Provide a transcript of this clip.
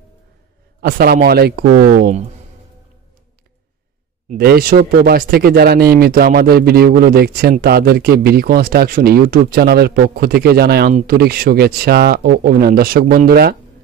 আসসালামু আলাইকুম। দেশ ও প্রবাস থেকে যারা নিয়মিত আমাদের ভিডিওগুলো দেখছেন তাদেরকে বিডি কনস্ট্রাকশন ইউটিউব চ্যানেলের পক্ষ থেকে জানাই আন্তরিক শুভেচ্ছা ও অভিনন্দন। দর্শক বন্ধুরা,